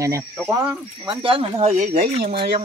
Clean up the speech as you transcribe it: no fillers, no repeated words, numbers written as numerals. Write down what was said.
Đâu có, bánh tráng này nó hơi gỉ gỉ nhưng mà.